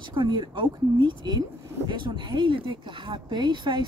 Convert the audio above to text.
Kan hier ook niet in. Zo'n hele dikke HP 5.